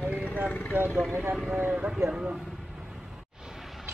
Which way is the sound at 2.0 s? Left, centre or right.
Centre.